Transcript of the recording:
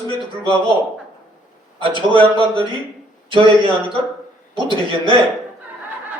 에도 불구하고 아, 저 양반들이 저 얘기하니까 못 되겠네.